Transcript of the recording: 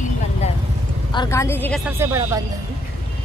बंदर और गांधी जी का सबसे बड़ा बंदर।